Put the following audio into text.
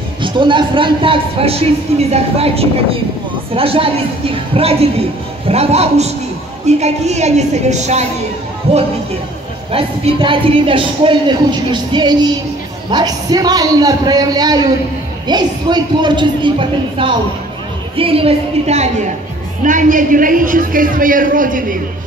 Что на фронтах с фашистскими захватчиками сражались их прадеды, прабабушки и какие они совершали подвиги. Воспитатели дошкольных учреждений максимально проявляют весь свой творческий потенциал в деле воспитания, знания героической своей родины.